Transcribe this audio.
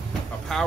A power.